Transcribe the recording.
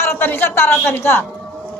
তাড়াতাড়ি খা, তাড়াতাড়ি খা।